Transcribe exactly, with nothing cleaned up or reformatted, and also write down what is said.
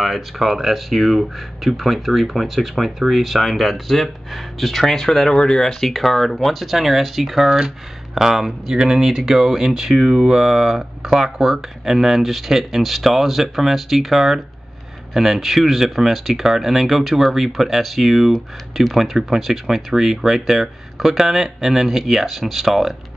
Uh, it's called S U two point three point six point three signed dot zip. Just transfer that over to your S D card. Once it's on your S D card, um, you're gonna need to go into uh, Clockwork and then just hit install zip from S D card, and then choose zip from S D card, and then go to wherever you put S U two point three point six point three right there. Click on it and then hit yes, install it.